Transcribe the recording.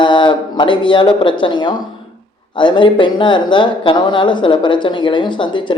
மனைவியால் பிரச்சனையும், அதே மாதிரி பெண்ணாக இருந்தால் கணவனால் சில பிரச்சனைகளையும்.